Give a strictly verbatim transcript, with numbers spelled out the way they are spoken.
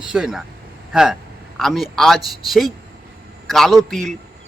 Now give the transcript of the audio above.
নিশ্চয় না। হ্যাঁ, আমি আজ সেই কালো তিল।